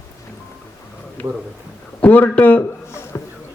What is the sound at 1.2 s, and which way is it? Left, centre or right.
Speech, left.